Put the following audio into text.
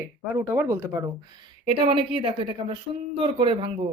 বা root over বলতে পারো। এটা মানে কি? দেখো, এটাকে আমরা সুন্দর করে ভাঙবো।